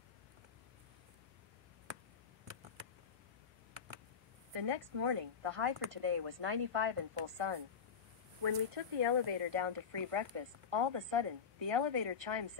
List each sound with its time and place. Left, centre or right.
4.6 s speech: right